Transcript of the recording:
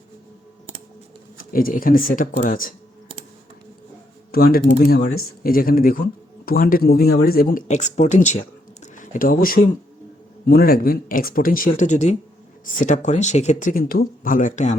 এই যে এখানে সেট আপ করা আছে 200 মুভিং অ্যাভারেজ। এই যে এখানে দেখুন 200 মুভিং অ্যাভারেজ এবং এক্সপোটেনশিয়াল। এটা অবশ্যই মনে রাখবেন, এক্সপোটেনশিয়ালটা যদি সেট আপ করেন সেক্ষেত্রে কিন্তু ভালো একটা।